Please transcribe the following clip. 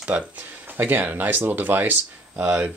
But again, a nice little device.